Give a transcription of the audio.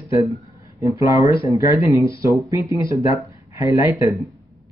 In flowers and gardening, so paintings that highlighted.